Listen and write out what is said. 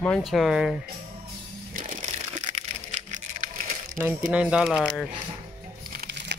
Muncher. $99.